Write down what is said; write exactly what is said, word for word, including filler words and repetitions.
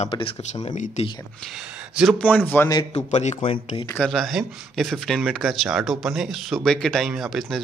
पर डिस्क्रिप्शन में भी दी है। Zero point one eight two पर ये कॉइन ट्रेड कर रहा है। ये फिफ्टीन मिनट का चार्ट ओपन है। सुबह के टाइम यहाँ पे इसने।